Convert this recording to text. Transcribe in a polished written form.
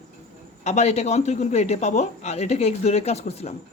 আবার এটাকে অন্তরীকরণ করে এটা পাবো, আর এটাকে এক্স ধরে কাজ করছিলাম।